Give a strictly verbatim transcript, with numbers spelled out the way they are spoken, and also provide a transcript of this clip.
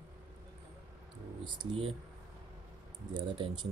तो इसलिए ज़्यादा टेंशन।